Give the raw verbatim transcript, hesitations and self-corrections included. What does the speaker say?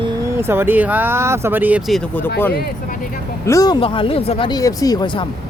สวัสดีครับ สวัสดี FC ทุกคนทุกคน สวัสดีครับผม ลืมบ่ฮะลืมสวัสดี FC คอยซ้ำ.